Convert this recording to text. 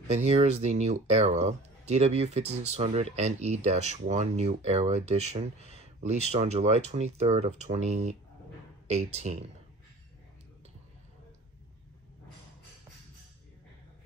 And here is the New Era DW5600 NE-1 New Era Edition, released on July 23rd of 2018.